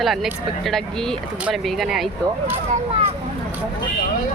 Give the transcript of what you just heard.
Unexpected ಆಗಿ ತುಂಬಾ ಬೇಗನೆ ಆಯಿತು.